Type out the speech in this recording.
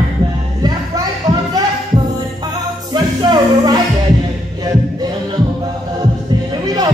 Left, right, arms up. Your shoulder, right? Here we go.